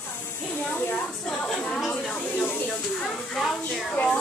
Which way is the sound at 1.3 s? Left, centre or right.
Centre.